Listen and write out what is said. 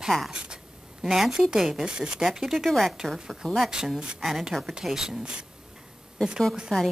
Past. Nancy Davis is Deputy Director for Collections and Interpretations. The Historical Society